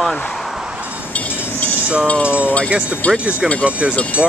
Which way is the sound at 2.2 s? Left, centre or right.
Right.